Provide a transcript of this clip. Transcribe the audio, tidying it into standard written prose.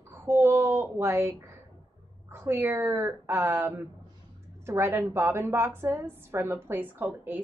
Cool, like clear thread and bobbin boxes from a place called